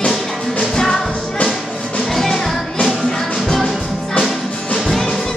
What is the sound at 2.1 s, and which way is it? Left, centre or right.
Music, centre.